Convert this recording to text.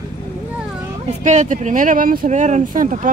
No. Espérate, primero vamos a ver a Ramzán, papá.